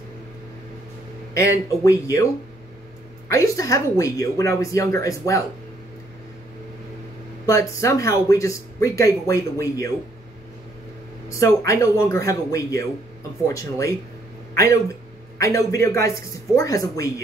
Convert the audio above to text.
And a Wii U? I used to have a Wii U when I was younger as well. But somehow we gave away the Wii U. So I no longer have a Wii U, unfortunately. I know Video Guy 64 has a Wii